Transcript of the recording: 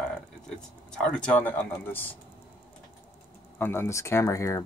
It's hard to tell on this camera here.